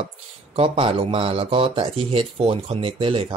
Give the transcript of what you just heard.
ก็ปาดลงมาแล้วก็แตะที่ Headphone Connect ได้เลยครับ